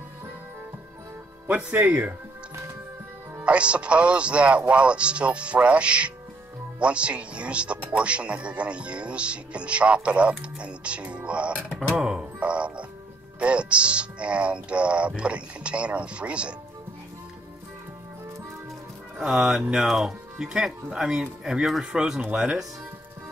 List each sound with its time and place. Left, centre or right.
1.9 s speech: right
3.4 s speech: centre
12.0 s music: centre
13.4 s speech: centre
19.1 s speech: centre